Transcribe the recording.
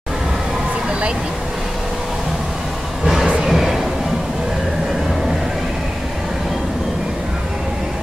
See the lightning?